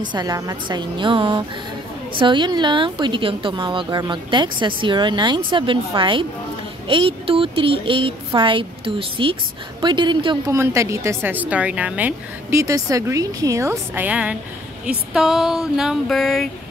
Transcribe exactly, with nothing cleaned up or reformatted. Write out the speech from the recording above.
Salamat sa inyo. So, yun lang. Pwede kayong tumawag or mag-text sa zero nine seven five, eight two three eight five two six. Pwede rin kayong pumunta dito sa store namin. Dito sa Green Hills. Ayan. Stall number